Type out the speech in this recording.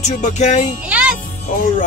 YouTube, okay? Yes. All right.